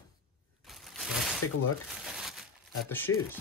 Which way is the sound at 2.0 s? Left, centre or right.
Centre.